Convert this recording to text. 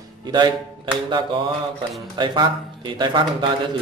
Thì đây chúng ta có phần tay phát, thì tay phát chúng ta sẽ sử